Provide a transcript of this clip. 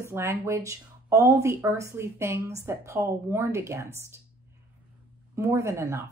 Language, all the earthly things that Paul warned against. More than enough.